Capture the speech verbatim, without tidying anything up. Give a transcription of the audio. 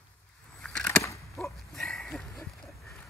Oh.